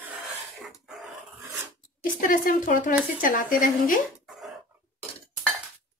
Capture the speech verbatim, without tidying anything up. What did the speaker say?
इस तरह से हम थोड़ा थोड़ा से चलाते रहेंगे।